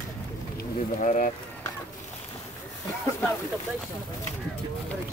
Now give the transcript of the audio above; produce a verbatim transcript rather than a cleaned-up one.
ودي بهارات.